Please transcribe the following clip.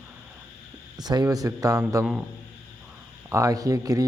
சைவ சித்தாந்தம் ஆகிய கிரி.